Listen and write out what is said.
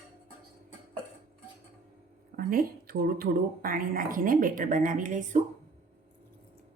અને થોડું થોડું પાણી નાખીને બેટર બનાવી લઈશું.